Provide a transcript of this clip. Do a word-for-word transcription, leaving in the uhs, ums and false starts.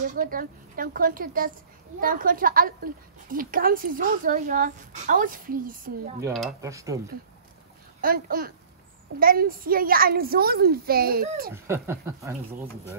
Dann, dann konnte das, dann konnte all, die ganze Soße ja ausfließen. Ja, das stimmt. Und um, dann ist hier ja eine Soßenwelt. Eine Soßenwelt.